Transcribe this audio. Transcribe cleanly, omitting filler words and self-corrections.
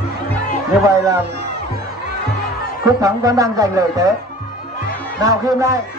Như vậy là Quyết Thắng vẫn đang giành lợi thế. Nào ghim lại.